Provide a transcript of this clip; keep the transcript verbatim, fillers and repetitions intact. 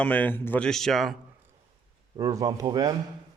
Mamy dwadzieścia, już Wam powiem.